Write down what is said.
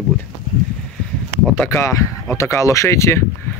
Буде. Отака лошиці.